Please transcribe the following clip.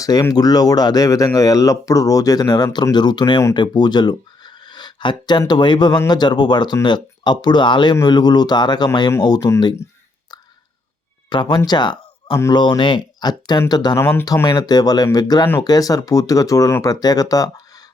Same గుడిలో కూడా అదే విధంగా ఎల్లప్పుడూ రోజైతే నిరంతరం జరుగుతూనే ఉంటాయి పూజలు. అత్యంత వైభవంగా జరుపబడుతుంది. అప్పుడు ఆలయం వెలుగులు తారకమయం అవుతుంది. ప్రపంచంలోనే అత్యంత ధనవంతమైన దేవాలయం. విగ్రహాన్ని ఒకేసారి పూర్తిగా చూడాలని ప్రత్యేకత.